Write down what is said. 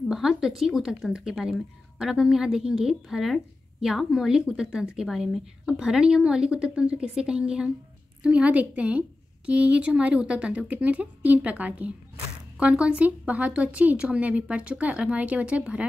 बाह्यत्वचीय ऊतक तंत्र के बारे में। और अब हम यहाँ देखेंगे भरण या मौलिक ऊतक तंत्र के बारे में। अब भरण या मौलिक ऊतक तंत्र कैसे कहेंगे हम? तो हम यहाँ देखते हैं कि ये जो हमारे ऊतक तंत्र कितने थे, तीन प्रकार के हैं। कौन कौन से? बाह्यत्वचीय जो हमने अभी पढ़ चुका है, और हमारे क्या बचा है, भरण।